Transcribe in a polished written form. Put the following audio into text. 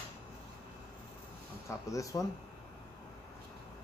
On top of this one.